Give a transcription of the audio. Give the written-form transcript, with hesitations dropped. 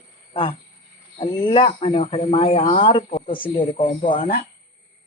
നല്ല മനോഹരമായ 6 പോത്തോസിന്റെ ഒരു കോംബോ ആണ്.